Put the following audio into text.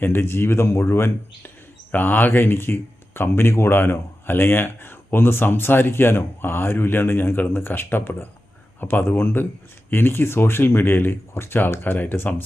എന്റെ ജീവിതം മുഴുവൻ ആകെ എനിക്ക് കമ്പനി കൂടാനോ അല്ലെങ്കിൽ ഒന്ന് സംസാരിക്കാനോ ആരുമില്ലാണ്ട് ഞാൻ കിടന്ന് കഷ്ടപ്പെടുക. അപ്പോൾ അതുകൊണ്ട് എനിക്ക് സോഷ്യൽ മീഡിയയിൽ കുറച്ച് ആൾക്കാരായിട്ട്.